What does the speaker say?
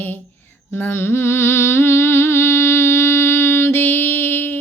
നന്ദി.